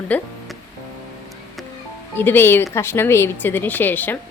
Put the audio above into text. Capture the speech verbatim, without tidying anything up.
ഇത് വേവി കഷ്ണം വേവിച്ചതിന് ശേഷം.